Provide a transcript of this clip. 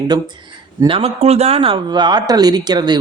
வேண்டும். நமக்குள் தான் ஆற்றல் இருக்கிறது.